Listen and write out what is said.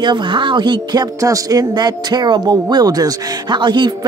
Of how he kept us in that terrible wilderness, how he